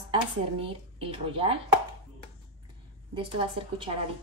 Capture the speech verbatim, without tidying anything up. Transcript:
A cernir el royal. De esto va a ser cucharadita.